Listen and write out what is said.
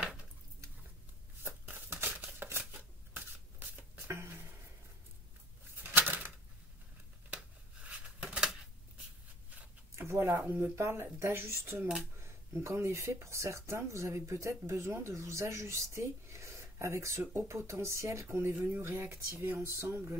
Voilà, on me parle d'ajustement. Donc en effet, pour certains, vous avez peut-être besoin de vous ajuster avec ce haut potentiel qu'on est venu réactiver ensemble.